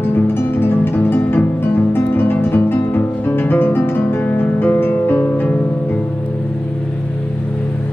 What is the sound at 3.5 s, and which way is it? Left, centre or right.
Guitar, left.